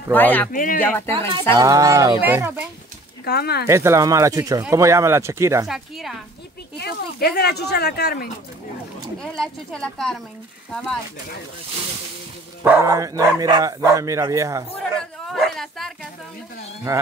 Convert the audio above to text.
Vaya, ya va a estar enraizada. Ah, ok. Cama. Esta es la mamá de la Chucho. ¿Cómo llama la Shakira? Shakira. ¿Y tu Esa es la chucha de la Carmen. Es la chucha de la Carmen. Cabal. No me mira vieja. Puro los ojos de las arcas son.